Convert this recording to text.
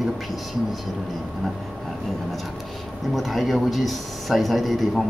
個皮先至寫到靚㗎嘛，啊呢個咁樣擦。你冇睇嘅好似細細啲地方。